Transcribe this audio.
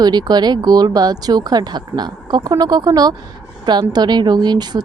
তৈরি করে গোল বা চৌখা ঢাকনা। কখনো কখনো প্রান্তরে রঙিন।